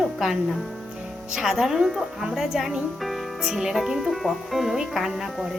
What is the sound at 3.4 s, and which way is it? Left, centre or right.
A woman's voice, centre.